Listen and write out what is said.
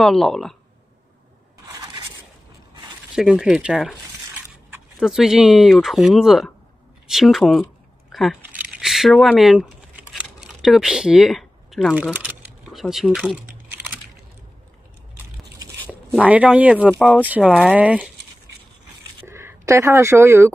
要老了，这根可以摘了。这最近有虫子，青虫，看吃外面这个皮，这两个小青虫。拿一张叶子包起来，摘它的时候有一。